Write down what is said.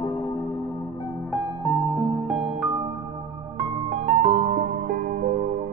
(no speech)